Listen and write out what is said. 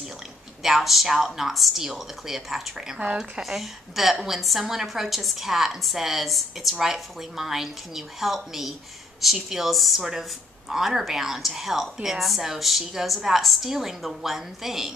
Stealing. Thou shalt not steal the Cleopatra emerald. Okay. But when someone approaches Kat and says, "It's rightfully mine, can you help me?" She feels sort of honor bound to help. Yeah. And so she goes about stealing the one thing.